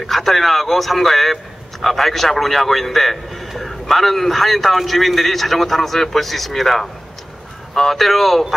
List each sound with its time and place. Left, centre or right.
0.0 s a man's voice: centre